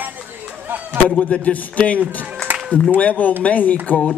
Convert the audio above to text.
But with a distinct Nuevo Mexico